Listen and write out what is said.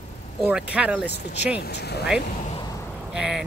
or a catalyst for change, all right? And